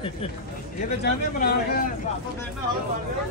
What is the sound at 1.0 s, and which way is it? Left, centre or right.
Speech, left.